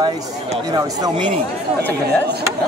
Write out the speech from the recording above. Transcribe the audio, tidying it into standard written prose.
You know, it's no meaning. That's a good edge.